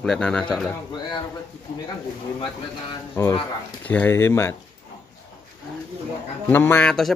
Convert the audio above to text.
Kulit nanas tok lho. Karo kulit gigine kan hemat kulit nanas. Oh, gawe hemat. 600.